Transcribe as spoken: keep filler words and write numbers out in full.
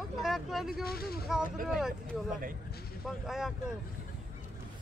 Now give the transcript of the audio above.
Ayaklarını gördün mü? Kaldırarak gidiyorlar. Bak ayakları.